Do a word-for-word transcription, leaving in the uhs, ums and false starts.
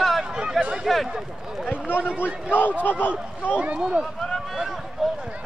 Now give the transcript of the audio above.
Hey, none of us, no, Tubbo, no!